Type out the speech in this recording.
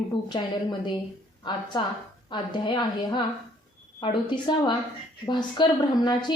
YouTube चॅनलमध्ये. आजचा अध्याय आहे हा 38वा, भास्कर ब्राह्मणाची.